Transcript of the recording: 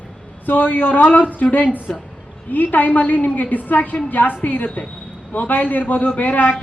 So you are all our students. ಈ ಟೈಮಲ್ಲಿ ನಿಮಗೆ ಡಿಸ್ಟ್ರಾಕ್ಷನ್ ಜಾಸ್ತಿ ಇರುತ್ತೆ, ಮೊಬೈಲ್ ಇರ್ಬೋದು, ಬೇರೆ.